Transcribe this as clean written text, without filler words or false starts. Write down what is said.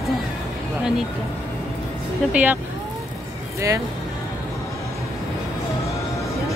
Nandito. Sa piyak. Then?